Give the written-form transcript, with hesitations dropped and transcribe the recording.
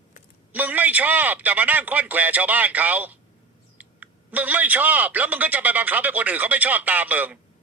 มึงไม่ชอบแต่มานั่งค่อนแขวะชาวบ้านเขา มึงไม่ชอบแล้วมึงก็จะไปบังคับให้คนอื่นเขาไม่ชอบตามมึง